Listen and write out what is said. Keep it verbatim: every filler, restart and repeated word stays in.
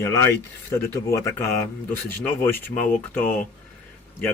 Light. Wtedy to była taka dosyć nowość, mało kto, jak